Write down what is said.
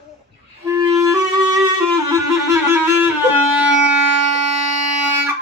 (no speech)